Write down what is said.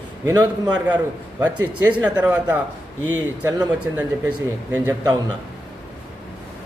వినోద్ కుమార్ గారు వచ్చి చేసిన తర్వాత ఈ చలనం వచ్చిందని చెప్పేసి నేను చెప్తా ఉన్నా.